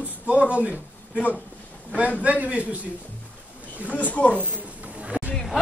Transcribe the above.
Сторони. Вперед. Двері вийшли всі. І дуже скоро.